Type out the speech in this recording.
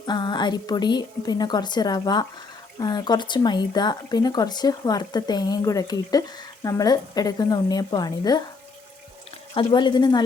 അരിപ്പൊടി, പിന്നെ കുറച്ച് റവ, കുറച്ച് മൈദ, പിന്നെ കുറച്ച് വറുത്ത തേങ്ങയും കൂടെയൊക്കെ ഇട്ട് നമ്മൾ എടുക്കുന്ന ഉണ്ണിയപ്പമാണിത്. അതുപോലെ ഇതിന് നല്ല